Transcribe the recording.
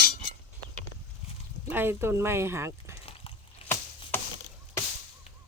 ไล่ต้นไม้หัก